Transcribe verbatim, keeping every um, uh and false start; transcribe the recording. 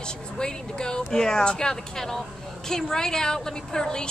She was waiting to go. Yeah. When she got out of the kennel, came right out. Let me put her leash.